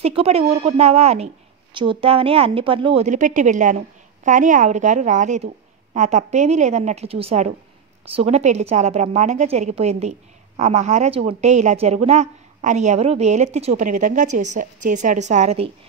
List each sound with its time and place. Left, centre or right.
0.0 s a woman's voice: right